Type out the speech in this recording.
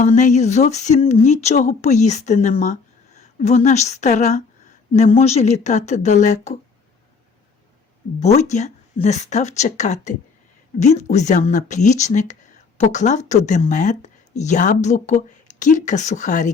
В неї зовсім нічого поїсти нема. Вона ж стара, не може літати далеко. Бодя не став чекати. Він узяв наплічник, поклав туди мед, яблуко, кілька сухариків.